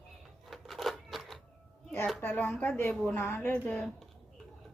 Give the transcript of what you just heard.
একটা লঙ্কা দেবো, নাহলে।